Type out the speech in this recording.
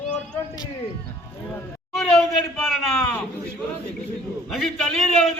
420. Revanth Reddy పాలన నశించాలి. రేవంత్.